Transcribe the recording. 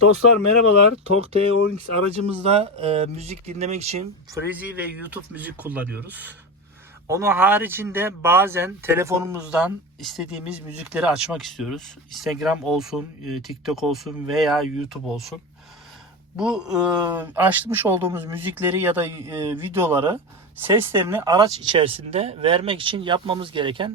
Dostlar merhabalar. Togg T10X aracımızda müzik dinlemek için Freezy ve YouTube müzik kullanıyoruz. Onun haricinde bazen telefonumuzdan istediğimiz müzikleri açmak istiyoruz. Instagram olsun, TikTok olsun veya YouTube olsun. Bu açmış olduğumuz müzikleri ya da videoları seslerini araç içerisinde vermek için yapmamız gereken